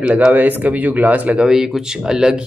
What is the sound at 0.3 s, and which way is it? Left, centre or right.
Speech, right.